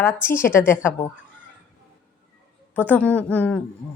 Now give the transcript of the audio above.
বাড়াচ্ছি সেটা দেখাবো। প্রথম।